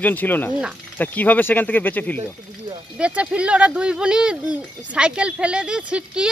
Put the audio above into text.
জন ছিল না? না। তা কিভাবে সেখান থেকে বেঁচে ফিরলো? বেঁচে ফিরলো ওরা দুই বোনই সাইকেল ফেলে দিয়ে ছিটকিয়ে।